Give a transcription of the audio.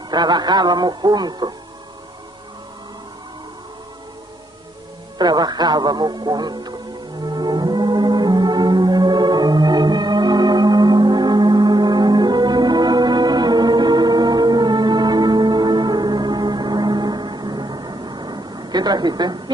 Trabajábamos juntos. Trabajábamos juntos. ¿Qué trajiste?